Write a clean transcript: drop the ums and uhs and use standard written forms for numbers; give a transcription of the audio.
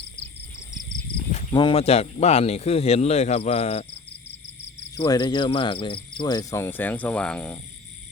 มองมาจากบ้านนี่คือเห็นเลยครับว่า ช่วยได้เยอะมากเลย ช่วยส่องแสงสว่าง